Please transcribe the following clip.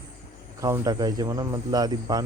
खाऊन टाकायचे. म्हणून म्हटलं आधी पान.